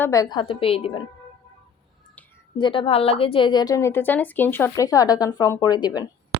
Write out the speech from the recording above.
Bag হাতে পেয়ে দিবেন। যেটা ভাল লাগে, যে যেটা নিতে চান স্ক্রিনশট রেখে অর্ডার কনফার্ম করে দিবেন।